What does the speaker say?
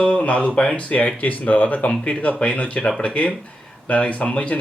4 points add చేసిన తర్వాత కంప్లీట్గా పైన వచ్చేటప్పటికి దానికి సంబంధించిన.